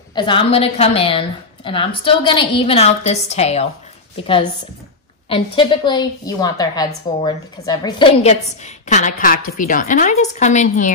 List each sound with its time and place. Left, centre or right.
0.1 s a woman's voice: centre
5.3 s a woman's voice: centre